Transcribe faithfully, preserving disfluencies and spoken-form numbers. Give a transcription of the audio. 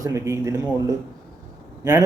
സിനിമയ്ക്ക് ഇതിന് മുകളിൽ ഞാൻ.